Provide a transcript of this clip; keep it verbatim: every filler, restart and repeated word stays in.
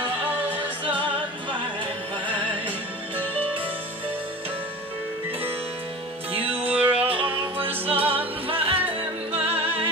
Always on my mind. You were always on my mind.